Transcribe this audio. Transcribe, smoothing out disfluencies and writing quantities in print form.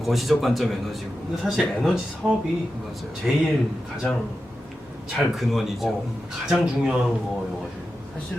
거시적 관점 에너지고. 근데 사실 에너지 사업이 맞아요. 제일 가장 잘 근원이죠. 가장 중요한 거여가지고. 사실은.